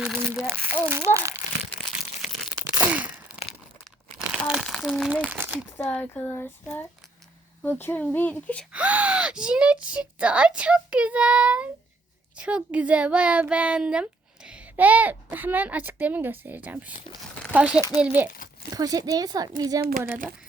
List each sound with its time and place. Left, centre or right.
0.4 s speech: right
0.9 s a child's voice: right
2.8 s a sound: centre
4.2 s crumpling: centre
4.6 s a sound: centre
5.0 s crumpling: centre
5.3 s a sound: right
5.7 s speech: left
7.6 s speech: left
8.7 s speech: centre
17.7 s a child's voice: left
18.0 s speech: right
18.7 s speech: right